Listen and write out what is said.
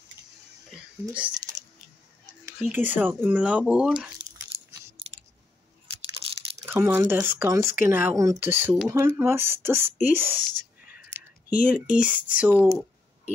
Wie gesagt, im Labor kann man das ganz genau untersuchen, was das ist. Hier ist so.